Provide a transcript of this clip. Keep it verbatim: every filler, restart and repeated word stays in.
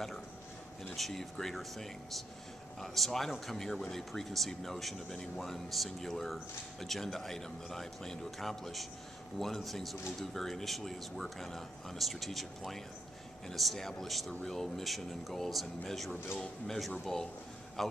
Better and achieve greater things. Uh, so I don't come here with a preconceived notion of any one singular agenda item that I plan to accomplish. One of the things that we'll do very initially is work on a, on a strategic plan and establish the real mission and goals and measurable, measurable.